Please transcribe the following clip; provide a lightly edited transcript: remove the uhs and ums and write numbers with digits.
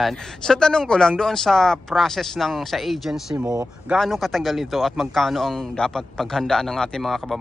So tanong ko lang doon sa process ng sa agency mo, gaano katagal ito at magkano ang dapat paghandaan ng ating mga kababayan?